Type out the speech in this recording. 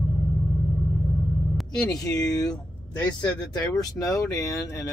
Anywho, they said that they were snowed in and